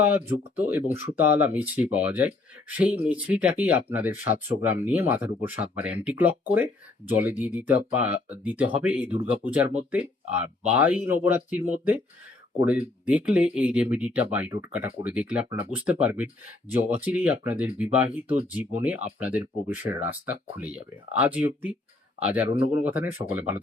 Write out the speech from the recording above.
যুক্ত এবং সুতাওয়ালা মিছরি পাওয়া যায়, সেই মিছরিটাকেই আপনাদের 700 গ্রাম নিয়ে মাথার উপর 7 বার অ্যান্টিক্লক করে জলে দিয়ে দিতে হবে এই দুর্গাপূজার মধ্যে আর বা এই নবরাত্রির মধ্যে করে দেখলে, এই রেমেডিটা বা এই টোটকাটা করে দেখলে আপনারা বুঝতে পারবেন যে অচিরেই আপনাদের বিবাহিত জীবনে আপনাদের প্রবেশের রাস্তা খুলে যাবে। আজই অবধি, আজ আর অন্য কোনো কথা নেই। সকলে ভালো।